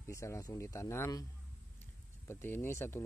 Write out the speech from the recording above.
Bisa langsung ditanam seperti ini. Satu.